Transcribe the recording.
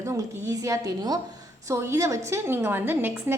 உங்களுக்கு ஈஸியாக தெரியும். ஸோ இதை வச்சு நீங்கள் வந்து நெக்ஸ்ட்.